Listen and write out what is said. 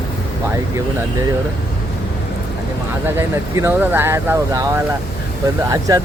Bike घेऊन अंधेरीवर. आणि माझा काही नक्की नव्हता जायचा गावाला, पण अचानक.